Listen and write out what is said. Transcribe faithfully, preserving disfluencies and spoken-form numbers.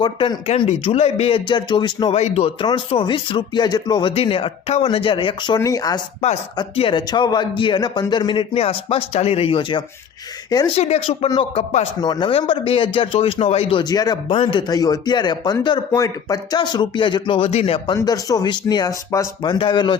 Cotton candy જુલાઈ બે હજાર ચોવીસનો વાયદો ત્રણસો વીસ રૂપિયા જેટલો વધીને અઠ્ઠાવન હજાર એકસોની આસપાસ અત્યારે છ વાગ્યે અને પંદર મિનિટની આસપાસ ચાલી રહ્યો છે. એનસીડેક્સ ઉપરનો કપાસનો નવેમ્બર બે હજાર ચોવીસનો વાયદો જ્યારે બંધ થયો ત્યારે પંદર પોઈન્ટ પચાસ રૂપિયા જેટલો વધીને પંદરસો વીસની આસપાસ બંધાવેલો.